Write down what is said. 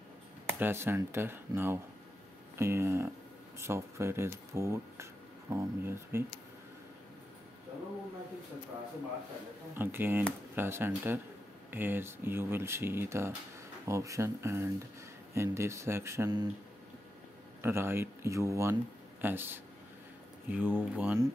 Press enter. Now software is boot from USB. Again press enter. As you will see the option, and in this section write U1S, U1.